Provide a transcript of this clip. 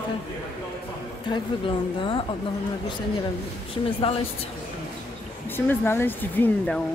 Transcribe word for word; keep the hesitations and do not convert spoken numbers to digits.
Tak wygląda od Nowym Lewisie, nie wiem, musimy znaleźć, musimy znaleźć windę.